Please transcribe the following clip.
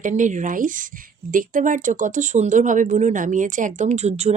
মাটনের রাইস দেখতে পারছো কত সুন্দরভাবে বুনু নামিয়েছে, একদম ঝুরঝুরা।